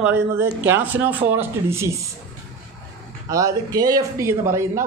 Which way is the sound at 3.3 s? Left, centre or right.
Centre.